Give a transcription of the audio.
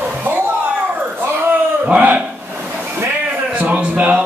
All right. Song's about.